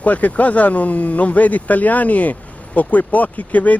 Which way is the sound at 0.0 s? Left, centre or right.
Left.